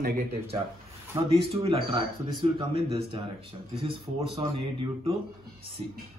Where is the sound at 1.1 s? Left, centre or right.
Centre.